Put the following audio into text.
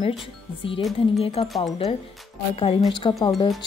मिर्च, ज़ीरे धनिए का पाउडर और काली मिर्च का पाउडर।